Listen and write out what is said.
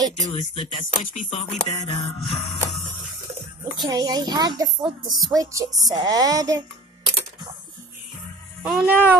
Do is flip that switch before we bed up. Okay, I had to flip the switch, it said. Oh no.